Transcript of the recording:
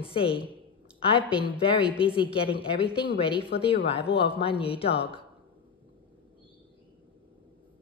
See, I've been very busy getting everything ready for the arrival of my new dog.